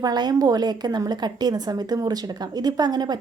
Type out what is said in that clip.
വളയം പോലെയൊക്കെ നമ്മൾ കട്ട് ചെയ്യുന്ന സമയത്ത് മുറിച്ചെടുക്കാം. ഇതിപ്പോൾ അങ്ങനെ.